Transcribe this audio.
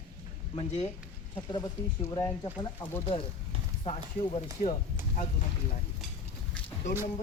म्हणजे छत्रपती शिवरायांच्या पण अगोदर 600 वर्ष हा जुना किल्ला आहे. दोन नंबर.